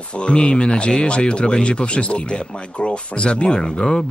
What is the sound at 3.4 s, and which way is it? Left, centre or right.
Speech, left.